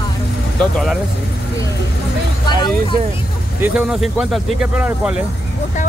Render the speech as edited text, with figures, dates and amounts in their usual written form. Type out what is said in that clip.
$2, sí. Ahí dice 1.50 el ticket, pero a ver cuál es.